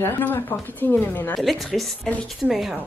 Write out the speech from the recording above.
Nå må jeg pakke tingene mine. Det er litt trist. Jeg likte meg her.